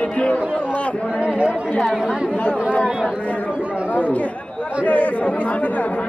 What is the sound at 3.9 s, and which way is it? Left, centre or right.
Speech, left.